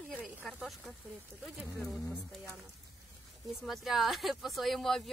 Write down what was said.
И картошка фри. Люди берут постоянно. Несмотря по своему объему.